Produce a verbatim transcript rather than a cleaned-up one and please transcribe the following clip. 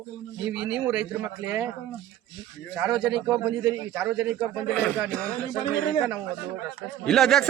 ನೀವು ನೀವು ರೈತರ ಮಕ್ಕಳೇ, ಸಾರ್ವಜನಿಕವಾಗಿ ಬಂದಿದ್ದೀರಿ. ಈ ಸಾರ್ವಜನಿಕವಾಗಿ ಬಂದಿಲ್ಲ. ಈಗ ನೀವು ಒಂದು ಪ್ರಸಂಗ ಇದೆ ಅಂತ ನಾವು ಒಂದು ರೆಸ್ಪಾನ್ಸ್. ಇಲ್ಲ ಅಧ್ಯಕ್ಷ.